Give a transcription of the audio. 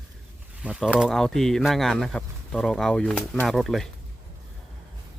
มาต่อรองเอาที่หน้างานนะครับ ต่อรองเอาอยู่หน้ารถเลย